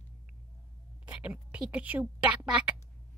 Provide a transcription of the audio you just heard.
Fucking Pikachu backpack.